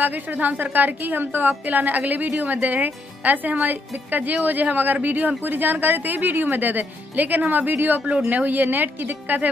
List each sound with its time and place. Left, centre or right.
0.0 s speech: right
1.5 s speech: right